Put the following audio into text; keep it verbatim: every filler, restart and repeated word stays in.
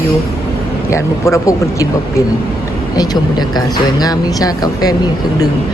อยู่ ยานมุปรพกมันกินบ่เป็น ให้ชมบรรยากาศสวยงามมีชากาแฟมีเครื่องดื่ม